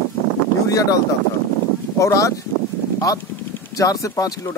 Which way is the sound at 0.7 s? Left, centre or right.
Left.